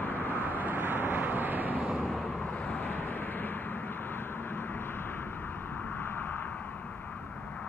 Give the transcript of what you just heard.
(no speech)